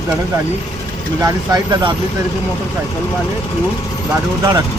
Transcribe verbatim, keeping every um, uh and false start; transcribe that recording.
धडक झाली. मी गाडी साईडला दाबली तरी ते मोटरसायकलवाले येऊन गाडीवर धडकले.